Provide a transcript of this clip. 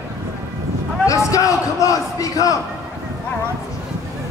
Let's go, come on, speak up.